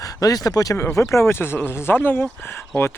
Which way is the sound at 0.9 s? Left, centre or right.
Left.